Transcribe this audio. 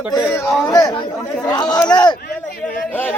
కావాలి.